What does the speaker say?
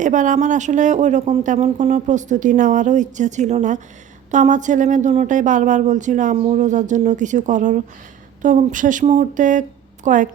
এবার আমার আসলে ওই রকম তেমন কোনো প্রস্তুতি নেওয়ারও ইচ্ছা ছিল না। তো আমার ছেলে মেয়ে দুটোটাই বারবার বলছিল, আম্মু রোজার জন্য কিছু করো। তো শেষ মুহূর্তে কয়েক।